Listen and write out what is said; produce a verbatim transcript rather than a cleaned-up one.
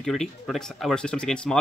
Security protects our systems against small.